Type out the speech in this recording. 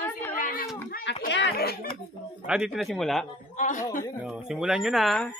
Akyat. Ah, dito na simula? Oo, simulan nyo na.